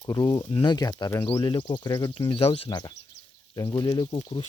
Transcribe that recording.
कोकरू न घेता रंगवलेल्या कोकऱ्याकडे तुम्ही जाऊच नका. रंगवलेलं कोकरू.